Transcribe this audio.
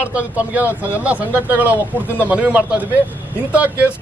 ಮಾಡ್ತಾ ಇದ್ದೀವಿ. ತಮಗೆ ಎಲ್ಲ ಸಂಘಟನೆಗಳ ಒಕ್ಕೂಟದಿಂದ ಮನವಿ ಮಾಡ್ತಾ ಇದ್ದೀವಿ. ಇಂಥ ಕೇಸ್.